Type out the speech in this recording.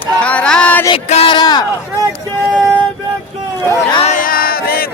ಧಿಕ್ಕಾರ. ನ್ಯಾಯ.